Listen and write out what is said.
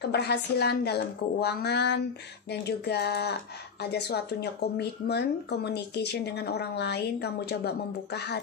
Keberhasilan dalam keuangan dan juga ada suatunya komitmen, communication dengan orang lain. Kamu coba membuka hati.